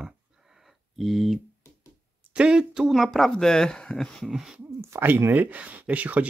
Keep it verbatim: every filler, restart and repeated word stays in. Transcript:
I tytuł naprawdę fajny, jeśli chodzi.